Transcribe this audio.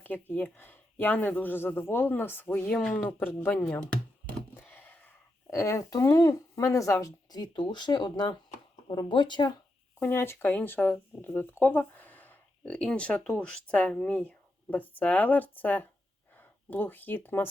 Як є. Я не дуже задоволена своїм, ну, придбанням. Тому в мене завжди дві туші: одна робоча конячка, інша додаткова. Інша туш — це мій бестселер, це Blue Hit.